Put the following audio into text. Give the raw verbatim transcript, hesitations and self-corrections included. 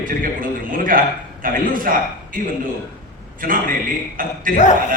ಎಚ್ಚರಿಕೆ ಕೊಡೋದ್ರ ಮೂಲಕ ತಾವೆಲ್ಲರೂ ಸಹ ಈ ಒಂದು ಚುನಾವಣೆಯಲ್ಲಿ ಅತ್ಯಧಿಕವಾದ.